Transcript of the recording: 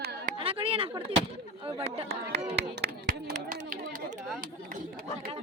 ಅಣ್ಣ ಕೊಡಿ ಅಣ್ಣ, ಕೊಡ್ತೀವಿ. ಬಟ್.